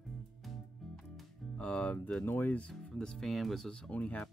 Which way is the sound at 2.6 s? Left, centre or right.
Left.